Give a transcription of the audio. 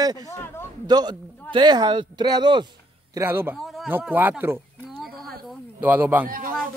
2, 3 a 3 a 2. 3 a 2 va. No, 4. No, 2 a 2. 2 a 2 van.